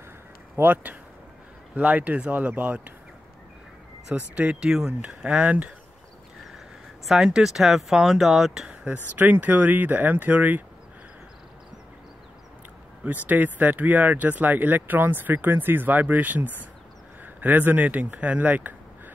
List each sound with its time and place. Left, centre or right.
0.6 s speech: right
4.4 s speech: centre
7.1 s speech: centre
8.8 s speech: right
13.0 s speech: right